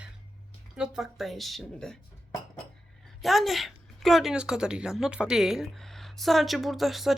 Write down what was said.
Mutfaktayız şimdi. Yani gördüğünüz kadarıyla mutfak değil. Sadece burada.